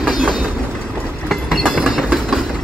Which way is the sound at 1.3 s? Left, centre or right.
Centre.